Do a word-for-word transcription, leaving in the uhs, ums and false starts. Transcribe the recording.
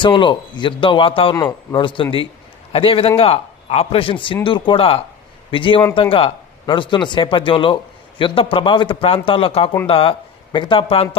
దేశంలో యుద్ధ వాతావరణం నడుస్తుంది. అదేవిధంగా ఆపరేషన్ సింధూర్ కూడా విజయవంతంగా నడుస్తున్న నేపథ్యంలో యుద్ధ ప్రభావిత ప్రాంతాల్లో కాకుండా మిగతా ప్రాంతాల్లో.